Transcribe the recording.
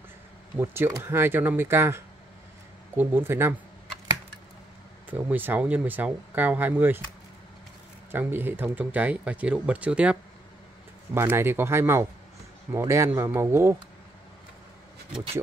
1.250.000, côn 4,5, phễu 16 x 16, cao 20, trang bị hệ thống chống cháy và chế độ bật siêu tép. Bản này thì có hai màu, màu đen và màu gỗ. 1 triệu.